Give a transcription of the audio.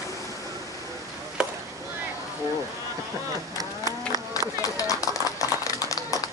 오.